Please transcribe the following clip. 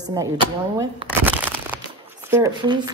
That you're dealing with. Spirit, please.